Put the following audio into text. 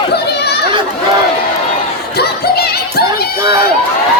코리아! 더 크게 코리아!